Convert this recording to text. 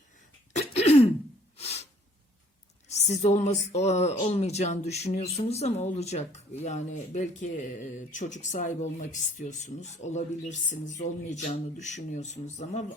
Siz olmayacağını düşünüyorsunuz ama olacak. Yani belki çocuk sahibi olmak istiyorsunuz, olabilirsiniz, olmayacağını düşünüyorsunuz ama.